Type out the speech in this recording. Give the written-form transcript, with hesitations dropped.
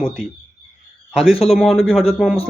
হাদিস হলো মহানবী হযরত মুহাম্মদ।